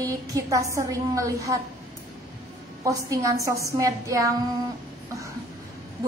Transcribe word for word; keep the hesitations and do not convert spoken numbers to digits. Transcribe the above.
Kita sering melihat postingan sosmed yang.